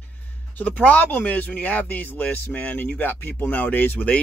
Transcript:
So the problem is when you have these lists, man, and you got people nowadays with